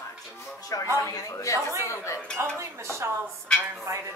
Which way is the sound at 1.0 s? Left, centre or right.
Left.